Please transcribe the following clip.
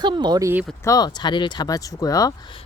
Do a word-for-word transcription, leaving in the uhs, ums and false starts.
큰 머리부터 자리를 잡아주고요.